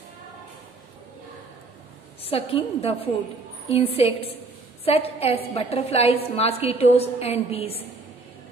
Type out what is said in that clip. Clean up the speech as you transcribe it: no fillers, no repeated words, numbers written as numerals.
Sucking the food. Insects such as butterflies, mosquitoes and bees.